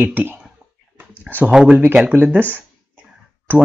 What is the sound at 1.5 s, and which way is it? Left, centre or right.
Speech, centre.